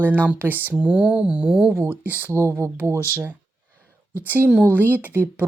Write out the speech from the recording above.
Нам письмо, мову і Слово Боже. У цій молитві.